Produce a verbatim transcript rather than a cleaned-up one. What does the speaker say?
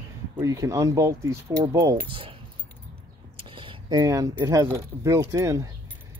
Where you can unbolt these four bolts, and it has a built-in.